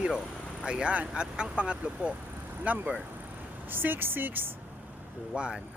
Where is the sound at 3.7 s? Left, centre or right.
Right.